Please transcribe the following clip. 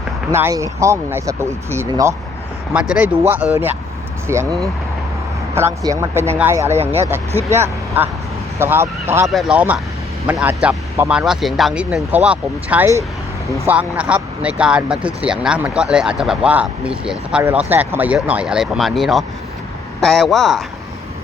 ในห้องในสตูอีกทีหนึ่งเนาะ มันจะได้ดูว่าเออเนี่ยเสียง พลังเสียงมันเป็นยังไงอะไรอย่างเงี้ยแต่คลิปเนี้ยอ่ะสภาพแวดล้อมอ่ะมันอาจจะประมาณว่าเสียงดังนิดนึง เพราะว่าผมใช้หูฟังนะครับในการบันทึกเสียงนะ มันก็เลยอาจจะแบบว่ามีเสียงสภาพแวดล้อมแทรกเข้ามาเยอะหน่อยอะไรประมาณนี้เนาะ แต่ว่า